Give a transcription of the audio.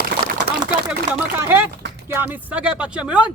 आमच्यात एवढी धमक आहे की आम्ही सगळे पक्ष मिळून.